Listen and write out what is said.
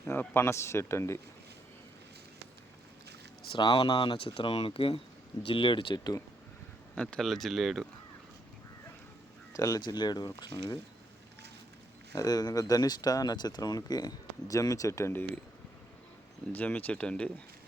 పనస చెట్టు అండి. శ్రావణ నక్షత్రానికి జిల్లేడు చెట్టు, తెల్ల జిల్లేడు వృక్షం ఇది. అదేవిధంగా ధనిష్ట నక్షత్రానికి జమ్మి చెట్టు అండి. ఇది జమ్మి చెట్టు అండి.